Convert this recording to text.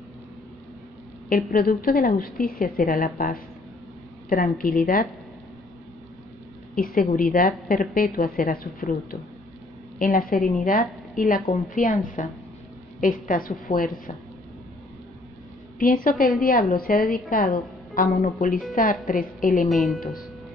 El producto de la justicia será la paz, tranquilidad y seguridad perpetua será su fruto. En la serenidad y la confianza está su fuerza. Pienso que el diablo se ha dedicado a monopolizar tres elementos.